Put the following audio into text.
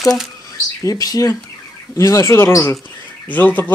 Пепси. Не знаю, что дороже.